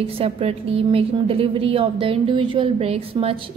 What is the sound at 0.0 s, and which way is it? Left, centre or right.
A woman's voice, right.